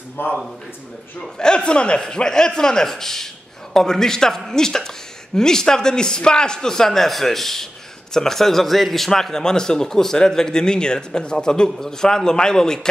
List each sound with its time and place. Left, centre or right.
0.2 s a man's voice: left
1.2 s a man's voice: left